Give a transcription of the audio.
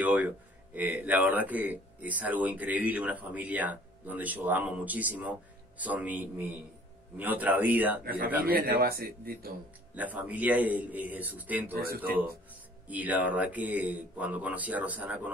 Obvio. La verdad que es algo increíble, una familia donde yo amo muchísimo, son mi otra vida. La familia es la base de todo. La familia es el sustento de todo. Y la verdad que cuando conocí a Rosana,